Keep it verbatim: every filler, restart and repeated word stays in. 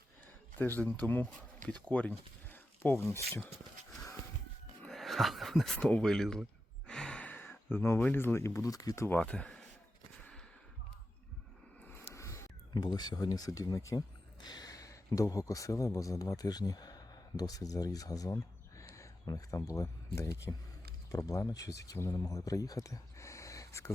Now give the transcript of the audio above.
Тиждень тому під корінь повністю. Але вони знову вилізли. Знову вилізли і будуть квітувати. Були сьогодні садівники. Довго косили, бо за два тижні досить заріс газон. У них там були деякі проблеми, через які вони не могли приїхати.